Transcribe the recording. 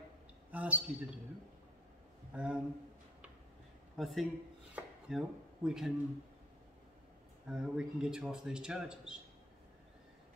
Ask you to do. I think we can get you off these charges.